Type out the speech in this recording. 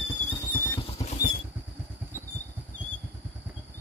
(no speech)